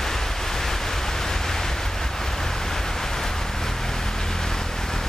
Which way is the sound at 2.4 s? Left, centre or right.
Centre.